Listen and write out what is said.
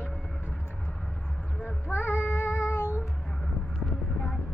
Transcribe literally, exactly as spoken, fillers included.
Bye-bye!